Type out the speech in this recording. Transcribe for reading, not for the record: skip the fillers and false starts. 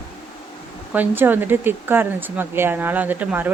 கொஞ்சம் வந்துட்டு திக்காக இருந்துச்சு மக்களே. அதனால் வந்துட்டு மறுபடியும்.